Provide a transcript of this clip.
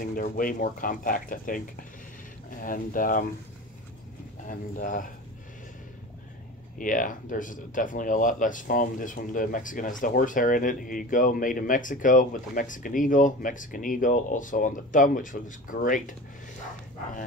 They're way more compact, I think. And yeah, there's definitely a lot less foam. This one, the Mexican, has the horsehair in it. Here you go, made in Mexico with the Mexican eagle. Mexican eagle also on the thumb, which looks great.